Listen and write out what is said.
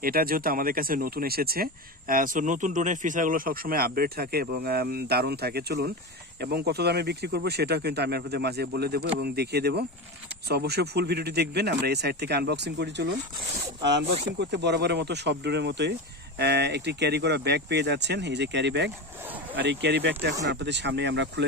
এটা যেহেতু আমাদের কাছে নতুন এসেছে, সো নতুন ড্রোনের ফিচারগুলো সবসময় আপডেট থাকে এবং দারুণ থাকে। চলুন, এবং কত দামে বিক্রি করবো সেটাও কিন্তু আমি আপনাদের মাঝে বলে দেবো এবং দেখিয়ে দেবো। সো অবশ্যই ফুল ভিডিওটি দেখবেন। আমরা এই সাইড থেকে আনবক্সিং করি, চলুন। আর আনবক্সিং করতে বরাবরের মতো সব ড্রোনের মতোই একটি ক্যারি করা ব্যাগ পেয়ে যাচ্ছেন, এই যে ক্যারি ব্যাগ। আর এই ক্যারি ব্যাগটা এখন আপনাদের সামনে আমরা খুলে